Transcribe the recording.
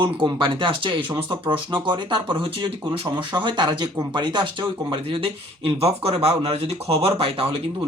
কোন কোম্পানিতে আসছে, এই সমস্ত প্রশ্ন করে। তারপর হচ্ছে যদি কোনো সমস্যা হয়, তারা যে কোম্পানিতে আসছে ওই কোম্পানিতে যদি ইনভলভ করে বা ওনারা যদি খবর পায়, তাহলে কিন্তু।